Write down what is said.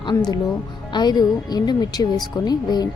అందులో 5 ఎండుమిర్చి వేసుకొని.